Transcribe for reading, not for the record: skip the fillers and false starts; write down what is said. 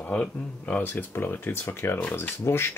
Halten. Ja, ist jetzt polaritätsverkehrt, aber das ist wurscht.